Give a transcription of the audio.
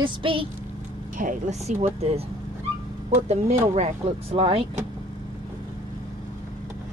Crispy. Okay, let's see what the middle rack looks like.